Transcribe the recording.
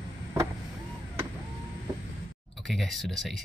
Oke guys, sudah saya isi.